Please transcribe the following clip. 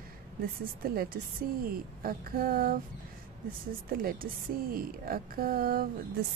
This is the letter C, a curve. This is the letter C, a curve. This